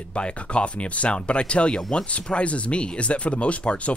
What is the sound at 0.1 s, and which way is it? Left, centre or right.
Speech, left.